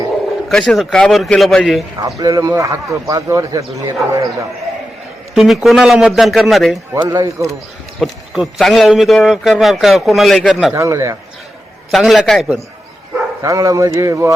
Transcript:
कसे का बरं केलं पाहिजे? आपल्याला मग हक्क 5 वर्षातून येतो एकदा. तुम्ही कोणाला मतदान करणार आहे? कोणालाही करू. पण चांगला उमेदवार करणार का कोणालाही करणार? चांगल्या. चांगला काय पण? चांगला म्हणजे बुवा.